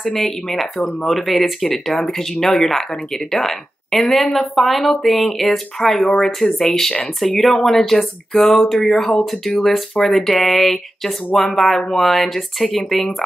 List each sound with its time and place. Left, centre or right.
0.0 s speech: centre